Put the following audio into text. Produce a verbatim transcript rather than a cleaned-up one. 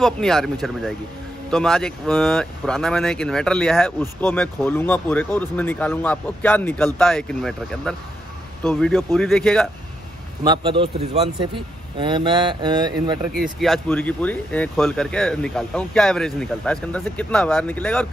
वो अपनी आर्मेचर में जाएगी। तो मैं आज एक पुराना मैंने एक इन्वर्टर लिया है, उसको मैं खोलूंगा पूरे को और उसमें निकालूंगा आपको क्या निकलता है एक इन्वर्टर के अंदर। तो वीडियो पूरी देखिएगा। मैं आपका दोस्त रिजवान सैफी, मैं इन्वर्टर की इसकी आज पूरी की पूरी खोल करके निकालता हूँ, क्या एवरेज निकलता है इसके अंदर से, कितना वायर निकलेगा और।